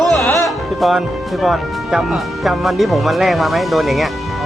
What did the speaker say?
พี่ปอนพี่ปอนจำวันที่ผมวันแรกมาไหมโดนอย่างเงี้ย